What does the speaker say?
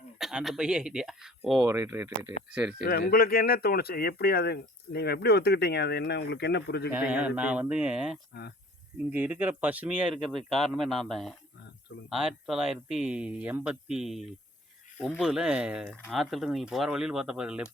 அந்த பையன் ஐடியா. ஓ, right right right right. சரி சரி சரி. உங்களுக்கு என்ன தோணுச்சு? எப்படி அது நீங்கள் எப்படி ஒத்துக்கிட்டீங்க? அது என்ன உங்களுக்கு என்ன புரிஞ்சுக்கிட்டீங்க அது? நான் வந்து இங்கே இருக்கிற பசுமையாக இருக்கிறதுக்கு காரணமே நான் தான். சொல்லுங்க. 1989இல் ஆற்றுல நீங்கள் போகிற வழியில் பார்த்தா பாரு, லெஃப்ட்.